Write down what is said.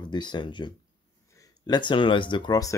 This engine. Let's analyze the cross.